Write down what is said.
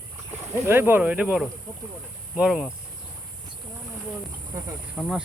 এই বড়, এটা বড় বড় মাছ।